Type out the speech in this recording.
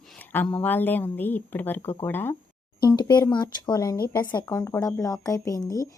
అమ్మ వాళ్ళదే ఉంది ఇప్పటి వరకు కూడా. ఇంటి పేరు మార్చుకోవాలండి. ప్లస్ అకౌంట్ కూడా బ్లాక్ అయిపోయింది.